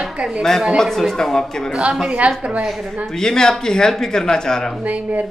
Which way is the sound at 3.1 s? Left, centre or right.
Centre.